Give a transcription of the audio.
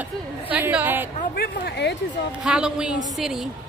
Here at I ripped my edges off. Halloween City.